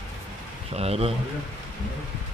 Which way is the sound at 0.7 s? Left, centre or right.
Right.